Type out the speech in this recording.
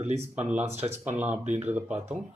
Release பண்ணலாம், stretch பண்ணலாம் அப்படின்றத பார்த்தோம்.